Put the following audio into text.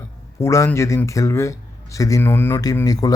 পুরান যেদিন খেলবে সেদিন অন্য টিম নিকোলাস।